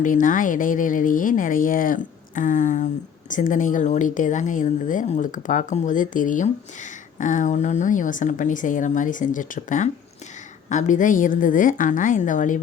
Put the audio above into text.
அப்படின்னா இடையிடையே நிறைய சிந்தனைகள் ஓடிட்டே தாங்க இருந்தது. உங்களுக்கு பார்க்கும்போதே தெரியும், ஒன்று ஒன்றும் யோசனை பண்ணி செய்கிற மாதிரி செஞ்சிட்ருப்பேன். அப்படி தான் இருந்தது. ஆனால் இந்த வழிபாடு.